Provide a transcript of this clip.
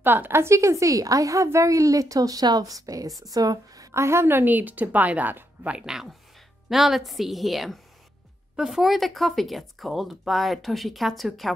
But as you can see, I have very little shelf space, so I have no need to buy that right now. Now let's see here. Before the Coffee Gets Cold by Toshikatsu